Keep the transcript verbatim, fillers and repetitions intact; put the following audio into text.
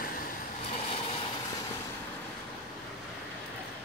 (no speech)